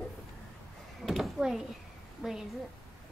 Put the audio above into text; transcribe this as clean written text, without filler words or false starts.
Wait, wait, is it?